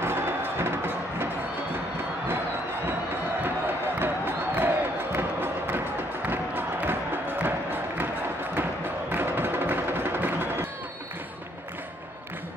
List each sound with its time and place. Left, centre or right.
0.0 s music: right
3.4 s a sound: right
6.2 s music: right
9.1 s music: right